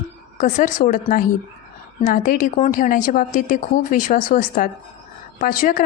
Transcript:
कसर सोडत नाहीत. नाते टिकवून ठेवण्याच्या बाबतीत ते खूप विश्वासू असतात. पाचव्या.